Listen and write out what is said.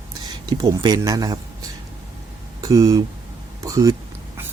ที่ผมเป็นนะครับ คือ